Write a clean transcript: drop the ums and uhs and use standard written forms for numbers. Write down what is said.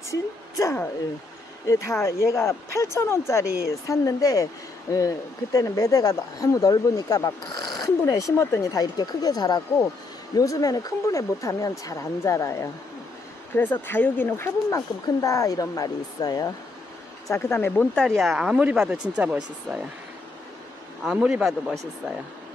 진짜 다 얘가 8,000원짜리 샀는데 그때는 매대가 너무 넓으니까 막 큰 분에 심었더니 다 이렇게 크게 자랐고, 요즘에는 큰 분에 못하면 잘 안 자라요. 그래서 다육이는 화분만큼 큰다 이런 말이 있어요. 자, 그 다음에 몬다리아 아무리 봐도 진짜 멋있어요. 아무리 봐도 멋있어요.